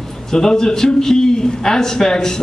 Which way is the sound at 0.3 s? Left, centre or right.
Centre.